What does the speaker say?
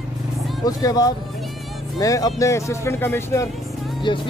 उसके बाद मैं अपने assistant commissioner DSP।